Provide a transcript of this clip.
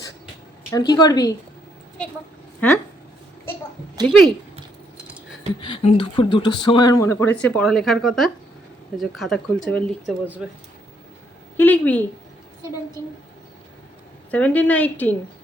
এখন কি করবি? হ্যাঁ, লিখবি? দুপুর 2টোর সময় আর মনে পড়েছে পড়ালেখার কথা, ওই যে খাতা খুলছে, এবার লিখতে বসবে। কি লিখবি? 17। 17 না 18?